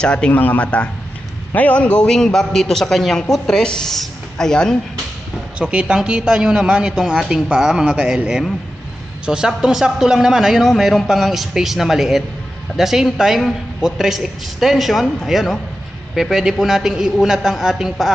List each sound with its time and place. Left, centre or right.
0.0 s a man's voice: centre
0.3 s a man's voice: left
2.0 s a woman's voice: centre
5.5 s a man's voice: centre
7.9 s a man's voice: right